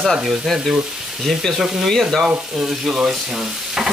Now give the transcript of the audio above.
A Deus, né? Deu. A gente pensou que não ia dar o jiló esse ano.